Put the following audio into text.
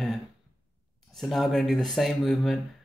So now I'm going to do the same movement.